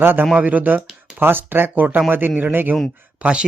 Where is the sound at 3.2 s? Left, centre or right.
Centre.